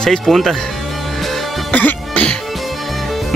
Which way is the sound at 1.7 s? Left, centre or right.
Left.